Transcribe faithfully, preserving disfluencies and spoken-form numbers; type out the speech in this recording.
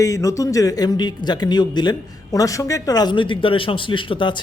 এই নতুন যে এমডি যাকে নিয়োগ দিলেন, ওনার সঙ্গে একটা রাজনৈতিক দলের সংশ্লিষ্টতা আছে।